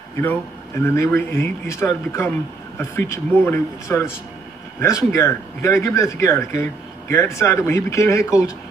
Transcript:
You know, and then he started to become a feature more when they started. That's when Garrett, you got to give that to Garrett, okay? Garrett decided when he became head coach,